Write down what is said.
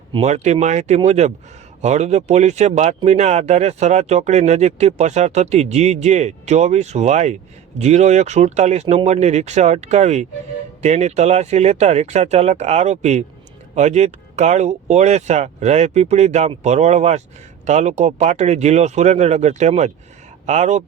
મળતી માહિતી મુજબ, હળવદ પોલીસે બાતમીના આધારે સરા ચોકડી નજીકથી પસાર થતી GJ 24 Y 0147 નંબરની રિક્ષા અટકાવી તેની તલાશી લેતા રિક્ષા ચાલક આરોપી અજીત કાળુ ઓળેસા, રહે પીપળીધામ, ભરવાડવાસ, તાલુકો પાટડી, જિલ્લો સુરેન્દ્રનગર તેમજ આરોપી.